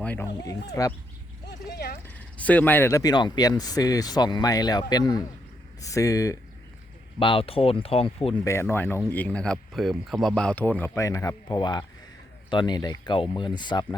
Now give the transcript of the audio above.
น้อยน้องอิงครับ ซื้อไม่เลยแล้วพี่น้องเปลี่ยนซื้อส่องไม่แล้วเป็น ซื้อ บาวโทนทองพูนแบะน้อยน้องอิงนะครับ เพิ่มคำว่าบาวโทนเข้าไปนะครับ เพราะว่า ตอนนี้ได้90,000 sub นะ